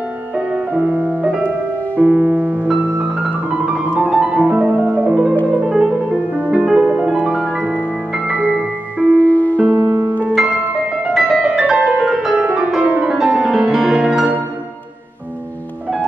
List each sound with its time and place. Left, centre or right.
0.5 s music: right
9.0 s music: left
9.6 s music: right
11.1 s music: centre
12.0 s music: centre
12.4 s music: right
13.1 s music: centre